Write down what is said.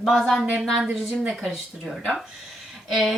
Bazen nemlendiricimle karıştırıyorum.